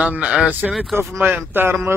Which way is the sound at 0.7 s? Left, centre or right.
Centre.